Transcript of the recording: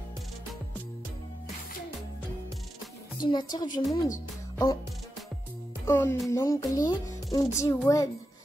Ordinateur du monde. En anglais, on dit web.